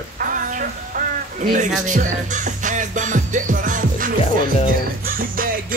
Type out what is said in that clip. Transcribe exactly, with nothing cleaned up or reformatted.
Ain't having enough. That one though.